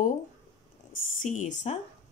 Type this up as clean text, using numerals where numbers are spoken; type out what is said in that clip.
O, C is, huh?